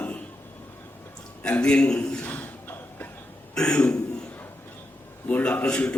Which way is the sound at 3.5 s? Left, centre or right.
Centre.